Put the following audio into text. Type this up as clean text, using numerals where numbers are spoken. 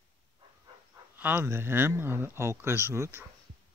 Avem, au căzut.